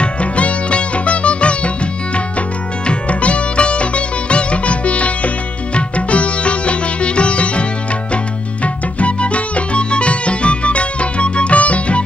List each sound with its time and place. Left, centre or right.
0.0 s music: left
2.9 s music: left
5.8 s sitar: left
8.6 s music: left